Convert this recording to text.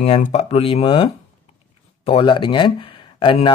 Dengan 45 tolak dengan 6.